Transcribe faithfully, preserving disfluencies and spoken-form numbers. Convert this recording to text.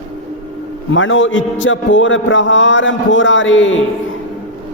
மனோ இச்ச போற பிரகாரம் போறாரே.